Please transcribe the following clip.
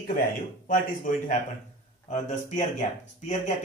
Value, what is going to happen? The sphere gap. Sphere gap.